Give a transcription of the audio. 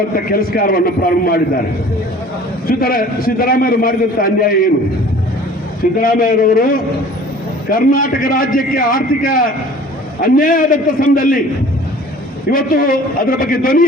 ಕೆಲಸ ಕಾರ್ಯವನ್ನು ಪ್ರಾರಂಭ ಮಾಡಿದ್ದಾರೆ. ಸಿದ್ದರಾಮಯ್ಯರು ಮಾಡಿದಂಥ ಅನ್ಯಾಯ ಏನು? ಸಿದ್ದರಾಮಯ್ಯರವರು ಕರ್ನಾಟಕ ರಾಜ್ಯಕ್ಕೆ ಆರ್ಥಿಕ ಅನ್ಯಾಯ ಆದಂಥ ಸಮಯದಲ್ಲಿ ಇವತ್ತು ಅದರ ಬಗ್ಗೆ ಧ್ವನಿ.